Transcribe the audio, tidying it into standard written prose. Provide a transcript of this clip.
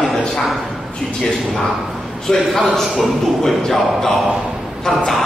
面的腔体去接触它，所以它的纯度会比较高，它的杂。